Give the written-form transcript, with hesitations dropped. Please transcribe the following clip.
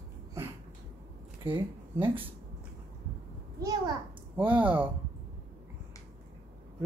Okay, next. Yellow. Wow.